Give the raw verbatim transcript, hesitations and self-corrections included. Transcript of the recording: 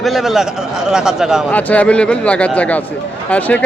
Available রাখার জায়গা আমার। আচ্ছা, অ্যাভেলেবেল রাখার জায়গা আছে। আর সে।